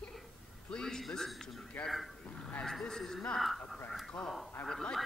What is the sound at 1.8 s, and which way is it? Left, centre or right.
Speech, left.